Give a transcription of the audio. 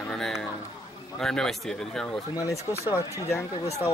Non è il mio mestiere, diciamo così. Come le scorse partite, anche questa